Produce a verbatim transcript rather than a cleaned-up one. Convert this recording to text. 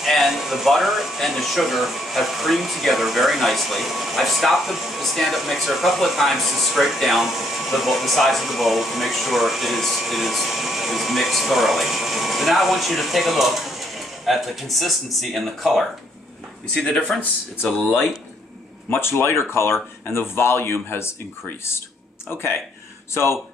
And the butter and the sugar have creamed together very nicely. I've stopped the, the stand-up mixer a couple of times to scrape down the, the sides of the bowl to make sure it is, it is, is mixed thoroughly. So now I want you to take a look at the consistency and the color. You see the difference? It's a light, much lighter color, and the volume has increased. Okay, so